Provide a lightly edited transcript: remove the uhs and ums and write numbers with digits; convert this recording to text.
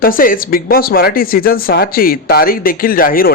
तसेच big boss Marathi season 6ची तारीख देखील जाहीर.